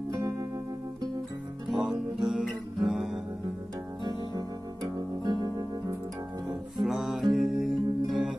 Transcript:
Upon the night, oh, flying.